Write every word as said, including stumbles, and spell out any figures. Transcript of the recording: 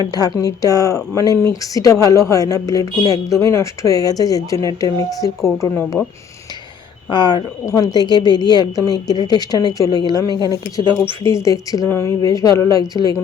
ঢাকনিটা মানে মিক্সিটা ভালো হয় না, ব্লেডগুলো একদমই নষ্ট হয়ে গেছে, যার জন্য একটা মিক্সির কৌটো নেবো। আর ওখান থেকে বেরিয়ে একদম এই গ্রেট ইস্টার্নে চলে গেলাম। এখানে কিছু দেখো ফ্রিজ দেখছিলাম আমি, বেশ ভালো লাগছিলো এগুলো।